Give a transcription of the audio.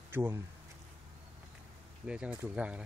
Chuồng. Đây chắc là chuồng gà đây.